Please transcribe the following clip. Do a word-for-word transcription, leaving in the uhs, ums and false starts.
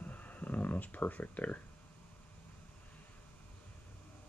Almost perfect there.